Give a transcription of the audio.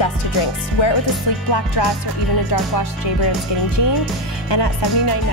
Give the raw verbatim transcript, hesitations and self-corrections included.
Best to drinks. Wear it with a sleek black dress or even a dark wash J Brand skinny jean. And at seventy-nine.